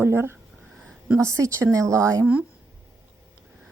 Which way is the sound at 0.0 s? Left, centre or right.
Right.